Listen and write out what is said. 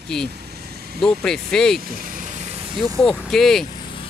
Aqui do prefeito e o porquê.